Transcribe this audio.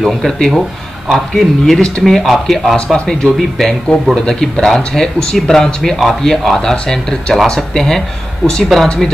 Belong करते हो, आपके नियरेस्ट में, आपके आसपास में जो भी बैंक ऑफ बड़ौदा की ब्रांच है उसी ब्रांच में आप ये आधार सेंटर चला सकते हैं। उसी ब्रांच में।